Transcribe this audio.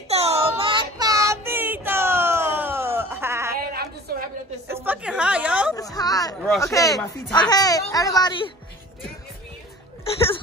And I'm just so happy that there's so It's fucking hot, yo. It's hot. Okay, everybody.